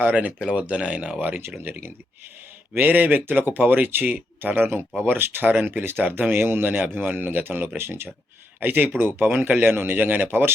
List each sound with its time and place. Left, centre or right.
0.0 s speech: right
1.4 s speech: right
2.7 s speech: right